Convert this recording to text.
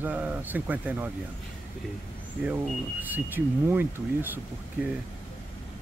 Há 59 anos. Eu senti muito isso porque